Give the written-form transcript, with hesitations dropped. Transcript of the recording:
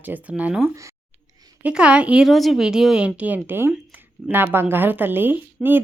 చేస్తున్నాను. ఇక ఈరోజు వీడియో ఏంటి అంటే, నా బంగారు తల్లి, నీ